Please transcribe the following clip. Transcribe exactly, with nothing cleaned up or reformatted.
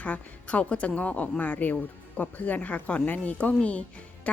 เขาก็จะงอกออกมาเร็วกว่าเพื่อนนะคะ ก่อนหน้านี้ก็มี